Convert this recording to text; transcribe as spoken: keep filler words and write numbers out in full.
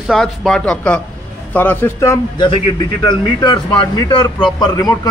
साथ स्मार्ट आपका सारा सिस्टम, जैसे कि digital meter, smart meter, proper remote।